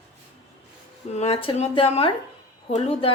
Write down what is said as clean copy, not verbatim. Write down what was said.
মাছের মধ্যে আমার হলুদ।